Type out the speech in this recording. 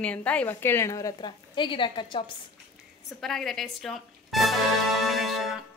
ಅಂತ ಇವಾಗ ಕೇಳೋಣ ಅವ್ರ ಹತ್ರ. ಹೇಗಿದೆ ಅಕ್ಕ ಚಾಪ್ಸ್? ಸೂಪರ್ ಆಗಿದೆ ಟೇಸ್ಟು, ಕಾಂಬಿನೇಷನು.